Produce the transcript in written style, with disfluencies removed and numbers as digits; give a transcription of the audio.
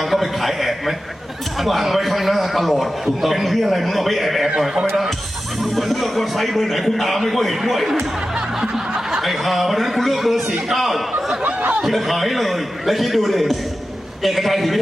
ก็ไปขายแอบไหม วางไว้ข้างหน้าตลอด ถูกต้อง เป็นที่อะไรมึงเอาไปแอบแอบหน่อยก็ไม่ได้กูจะเลือกว่าไซส์เบอร์ไหนกูตามไม่ก็เห็นด้วย ไอ้ห่าวันนั้นกูเลือกเบอร์49ชิบหายเลย แล้วคิดดูดิ เอกชัยศรีวิ